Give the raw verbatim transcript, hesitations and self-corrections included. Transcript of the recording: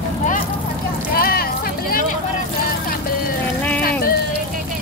Mbak, sambelnya nek ora, Mbak, sambel. Neneng. Sambel.